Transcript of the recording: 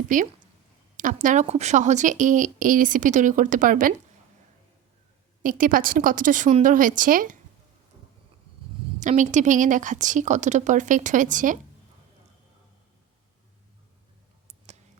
আপনারা খুব সহজে এই রেসিপি তৈরি করতে পারবেন। দেখতে পাচ্ছেন কতটা সুন্দর হয়েছে। আমি একটি ভেঙে দেখাচ্ছি কতটা পারফেক্ট হয়েছে।